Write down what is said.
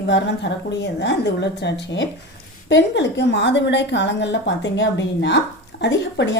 நிவாரணம் தரக்கூடியது தான் இந்த உலர் திராட்சை. பெண்களுக்கு மாதவிடாய் காலங்களில் பார்த்தீங்க அப்படின்னா அதிகப்படியான